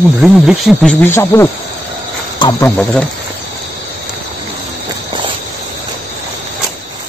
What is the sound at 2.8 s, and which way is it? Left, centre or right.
Speech, centre.